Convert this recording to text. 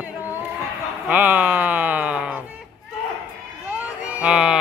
あ。